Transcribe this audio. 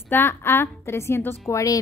Está a 340.